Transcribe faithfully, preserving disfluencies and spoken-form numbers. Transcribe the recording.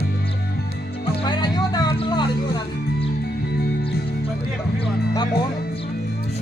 มันไปได้อยู่แต่มันรอดอยู่นั่น ครับผม